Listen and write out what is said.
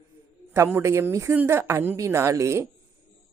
தம்முடைய மிகுந்த அன்பினாலே.